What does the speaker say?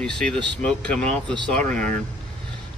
You see the smoke coming off the soldering iron.